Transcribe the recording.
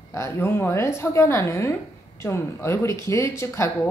용월 석연화는 좀 얼굴이 길쭉하고.